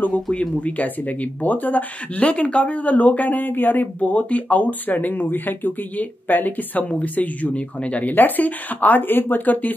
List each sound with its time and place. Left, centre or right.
0.3 s speech: left